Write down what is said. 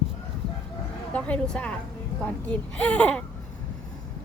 ต้องให้ดูสะอาดก่อนกิน